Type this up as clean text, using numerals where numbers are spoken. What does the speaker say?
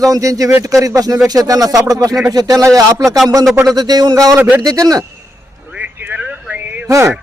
जाऊन त्यांची वेट करीत बसण्यापेक्षा, त्यांना सापडत बसण्यापेक्षा, त्यांना आपलं काम बंद पडलं तर ते येऊन गावाला भेट देतील ना. वेटची गरजच नाही. हां.